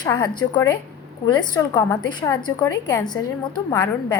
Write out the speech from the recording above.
সাহায্য করে, কোলেস্ট্রল কমাতে সাহায্য করে, ক্যান্সারের মতো মারণ।